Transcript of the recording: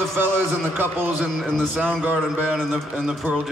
The fellas and the couples and the Soundgarden band and the Pearl.